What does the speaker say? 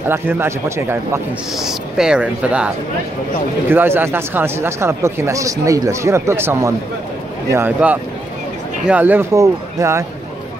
And I can imagine Pochettino going, fucking spare him for that. Because that's kind of booking that's just needless. You're going to book someone, you know, but, you know, Liverpool, you know,